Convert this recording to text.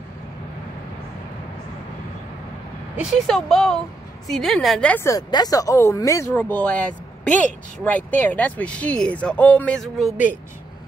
Is she so bold? See, then now that's an old miserable ass bitch right there. That's what she is, an old miserable bitch.